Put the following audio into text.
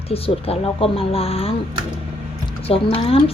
ที่สุดค่ะเราก็มาล้าง สองน้ำ